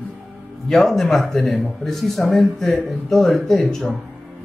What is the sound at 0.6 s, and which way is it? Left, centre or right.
Speech, centre.